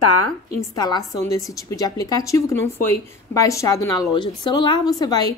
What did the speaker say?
A instalação desse tipo de aplicativo que não foi baixado na loja do celular, você vai